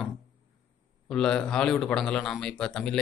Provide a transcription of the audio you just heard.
உள்ள ஹாலிவுட் படங்களை நாம் இப்போ தமிழில்.